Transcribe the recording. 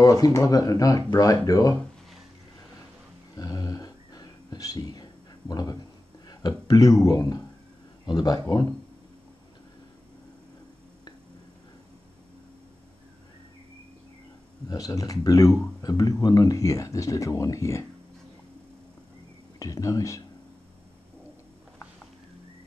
I think we'll have a nice bright door. Let's see, we'll have a blue one on the back one. That's a little blue, a blue one on here, this little one here, which is nice.